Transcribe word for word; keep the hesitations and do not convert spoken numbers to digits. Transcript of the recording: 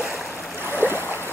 (no speech)